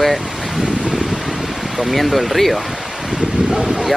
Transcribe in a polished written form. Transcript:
Comiendo el río. Ya.